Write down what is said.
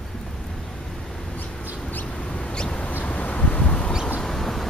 (no speech)